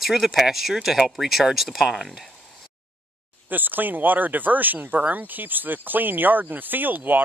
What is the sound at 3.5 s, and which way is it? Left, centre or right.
Speech, right.